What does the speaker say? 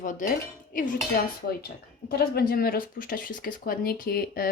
Wody i wrzuciłam słoiczek. I teraz będziemy rozpuszczać wszystkie składniki.